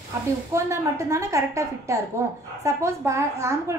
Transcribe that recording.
அப்படி உட்காந்தா மட்டும்தானே கரெக்டாக ஃபிட்டாக இருக்கும். Suppose armhole.